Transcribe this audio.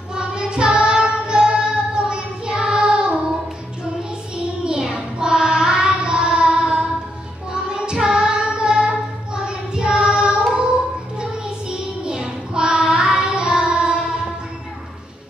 我们唱歌，我们跳舞，祝你新年快乐。我们唱歌，我们跳舞，祝你新年快乐。